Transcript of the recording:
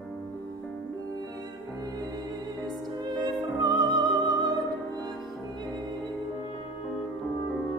Mir ist die Freude hin.